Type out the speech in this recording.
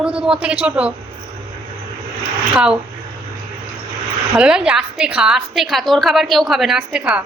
তো তোমার থেকে ছোট। খাও, ভালো লাগছে? আস্তে খা, আস্তে খা, তোর খাবার কেউ খাবে না, আস্তে খা।